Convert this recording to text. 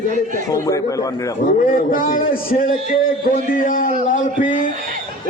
ठोंबरे पैलवान निळ्या. वेताळ शेळके, गोंदिया, लालपी.